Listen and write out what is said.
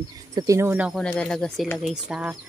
So, tinunaw ko na talaga sila guys sa